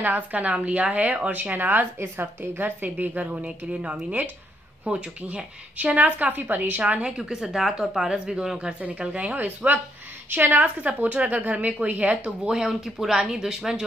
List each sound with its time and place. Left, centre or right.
0.0 s a woman's voice: right
2.0 s a woman's voice: right; by 8.5 s centre
8.5 s a woman's voice: right